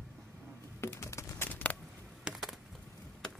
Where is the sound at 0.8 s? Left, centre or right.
Left.